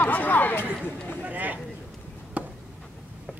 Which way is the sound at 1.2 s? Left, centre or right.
Right.